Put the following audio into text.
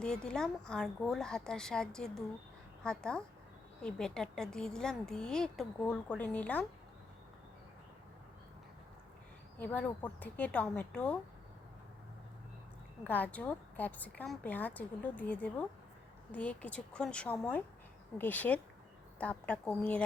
দিয়ে দিলাম। আর গোল হাতার সাহায্যে দু হাতা এই ব্যাটারটা দিয়ে দিলাম, দিয়ে একটু গোল করে নিলাম। এবার উপর থেকে টমেটো, গাজর, ক্যাপসিকাম, পেঁয়াজ এগুলো দিয়ে দেব। দিয়ে কিছুক্ষণ সময় গ্যাসের তাপটা কমিয়ে।